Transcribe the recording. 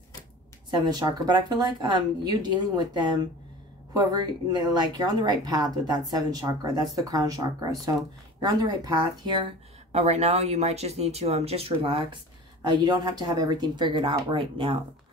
Seventh chakra. But I feel like you dealing with them, whoever, like you're on the right path with that seventh chakra. That's the crown chakra. So you're on the right path here. Right now, you might just need to just relax. You don't have to have everything figured out right now.